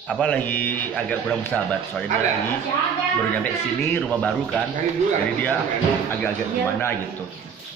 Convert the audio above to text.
Apa lagi agak kurang bersahabat, soalnya dia lagi baru nyampe sini, rumah baru kan, jadi dia agak-agak gimana gitu.